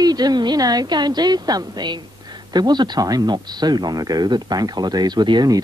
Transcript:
Freedom, you know, go and do something. There was a time not so long ago that bank holidays were the only